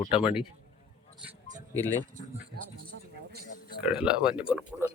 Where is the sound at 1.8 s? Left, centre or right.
Centre.